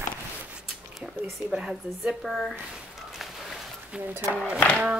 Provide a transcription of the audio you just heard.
Can't really see, but it has the zipper. And then turning it around.